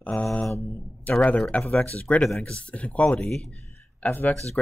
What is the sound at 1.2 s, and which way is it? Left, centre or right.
Speech, left.